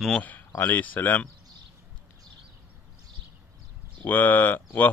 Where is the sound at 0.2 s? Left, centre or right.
Left.